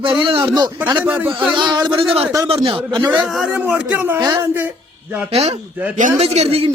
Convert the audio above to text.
പെരയിലെ നടന്നു. ആള് പറയുന്ന വർത്താനം പറഞ്ഞ എന്നോട്. എന്താ കരുതി?